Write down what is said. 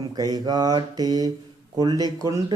கைகாட்டி கொல்லி கொண்டு.